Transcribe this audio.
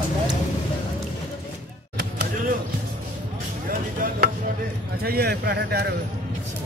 अच्छा, ये पराठा तैयार हो।